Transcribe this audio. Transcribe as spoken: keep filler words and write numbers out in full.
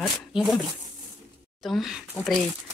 E um bombril. Então, comprei.